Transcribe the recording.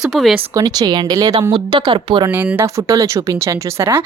పసుపు వేసుకొని చేయండి. లేదా ముద్ద కర్పూరం నేను ఇందాక ఫోటోలో చూపించాను చూసారా,